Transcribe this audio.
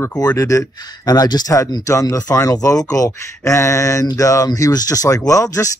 Recorded it, and I just hadn't done the final vocal. And he was just like, well, just